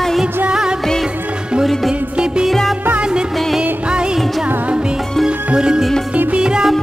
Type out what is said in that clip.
आई जाबे, मोर दिल के बीरा पान तै आई जाबे, मोर दिल के बीरा।